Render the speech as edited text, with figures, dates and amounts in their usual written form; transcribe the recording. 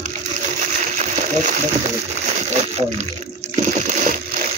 What's the or corn.